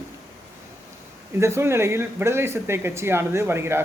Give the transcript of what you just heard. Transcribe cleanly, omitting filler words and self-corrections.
இந்த சூழ்நிலையில் விடுதலை சிறுத்தை கட்சியானது வருகிற.